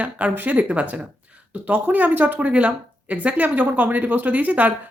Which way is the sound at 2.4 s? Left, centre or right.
Right.